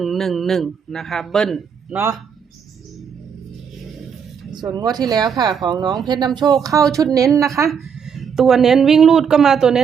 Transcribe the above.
111 นะคะ เบิ้ลเนาะ ส่วนงวดที่แล้วค่ะ ของน้องเพชรนำโชคเข้าชุดเน้นนะคะ ตัวเน้นวิ่งลูดก็มาตัวเน้น